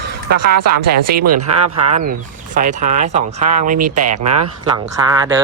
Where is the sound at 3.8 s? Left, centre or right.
Right.